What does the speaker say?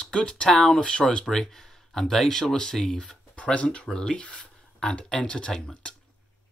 Good town of Shrewsbury, and they shall receive present relief and entertainment.